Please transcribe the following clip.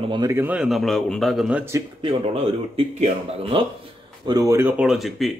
വന്നിരിക്കുന്നത്. നമ്മൾ ഉണ്ടാക്കുന്നത് ചിക്ക് പീ കൊണ്ടുള്ള ഒരു ടിക്കിയാണ് ഉണ്ടാക്കുന്നത്. ഒരു കപ്പോളം ചിക്ക് പീ.